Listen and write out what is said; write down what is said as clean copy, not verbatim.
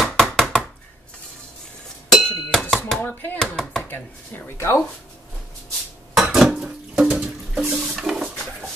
Should have used a smaller pan, I'm thinking. There we go.